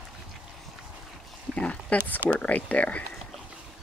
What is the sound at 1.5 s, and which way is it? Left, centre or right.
Speech, left.